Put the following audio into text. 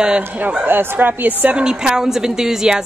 Scrappy is 70 pounds of enthusiasm.